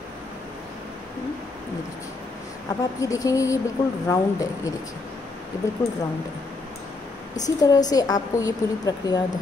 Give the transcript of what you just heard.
ये देखिए, अब आप ये देखेंगे ये बिल्कुल राउंड है, ये देखिए ये बिल्कुल राउंड है। इसी तरह से आपको ये पूरी प्रक्रिया।